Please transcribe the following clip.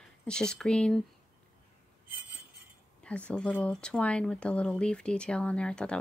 It's just green. Has the little twine with the little leaf detail on there. I thought that